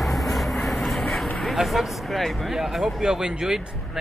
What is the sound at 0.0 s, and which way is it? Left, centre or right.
Vehicle, centre.